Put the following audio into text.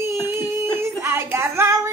I got my